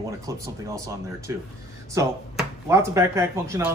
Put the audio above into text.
Want to clip something else on there too. So lots of backpack functionality.